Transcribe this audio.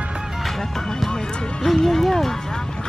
Should I put mine here too? Yeah.